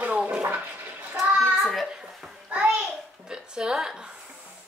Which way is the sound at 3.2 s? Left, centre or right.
Centre.